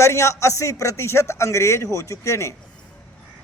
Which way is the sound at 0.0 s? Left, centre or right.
Left.